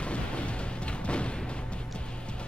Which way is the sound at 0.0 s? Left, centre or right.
Left.